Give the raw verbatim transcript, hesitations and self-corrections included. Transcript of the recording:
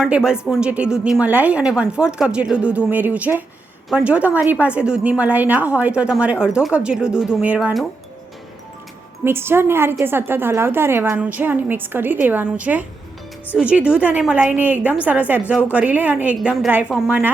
Table spoon જેટલી દૂધની મલાઈ અને one fourth cup જેટલું દૂધ ઉમેર્યું છે. પણ જો તમારી પાસે દૂધની મલાઈ ના હોય તો તમારે અડધો કપ જેટલું દૂધ ઉમેરવાનું. મિક્સચરને આ રીતે સતત હલાવતા રહેવાનું છે અને મિક્સ કરી દેવાનું છે. સૂજી દૂધ અને મલાઈને એકદમ સરસ એબ્ઝોર્વ કરી લે અને એકદમ ડ્રાય ફોર્મમાં ના.